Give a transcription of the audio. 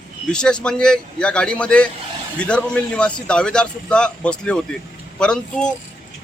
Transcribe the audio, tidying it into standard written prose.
विशेष म्हणजे या गाडीमध्ये विदर्भ मिल निवासी दावेदारसुद्धा बसले होते, परंतु.